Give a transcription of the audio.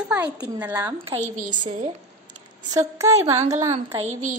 வாய் தின்னலாம் கைவீசு, சொக்காய் வாங்கலாம் கைவீசு.